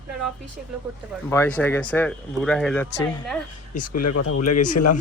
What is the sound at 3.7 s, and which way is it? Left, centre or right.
Speech, left.